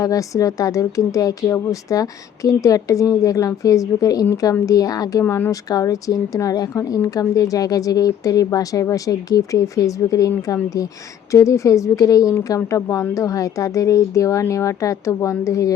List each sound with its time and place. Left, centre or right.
0.0 s a woman's voice: left